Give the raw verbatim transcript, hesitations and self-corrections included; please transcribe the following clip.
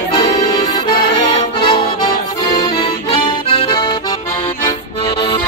Быстрая вода.